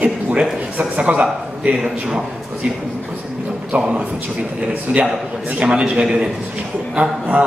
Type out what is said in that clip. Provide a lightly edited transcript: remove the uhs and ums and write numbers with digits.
Eppure, questa cosa per, diciamo così, tono e faccio finta di aver studiato, si chiama legge del gradiente sociale.